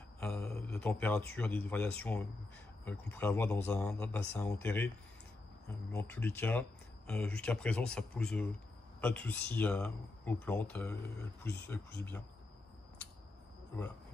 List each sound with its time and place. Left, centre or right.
0.2 s speech: centre